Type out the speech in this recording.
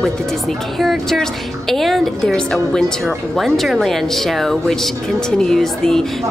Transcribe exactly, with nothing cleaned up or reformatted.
With the Disney characters, and there's a Winter Wonderland show, which continues the